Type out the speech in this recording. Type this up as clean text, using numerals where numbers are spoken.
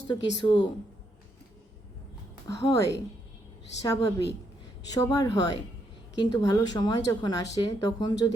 কিছু হয়, স্বাভাবিক, সবার হয়। কিন্তু ভালো সময় যখন আসে তখন যদি